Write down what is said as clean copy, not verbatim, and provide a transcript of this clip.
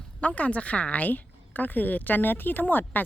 ต้องการจะขายก็คือจะเนื้อที่ทั้งหมด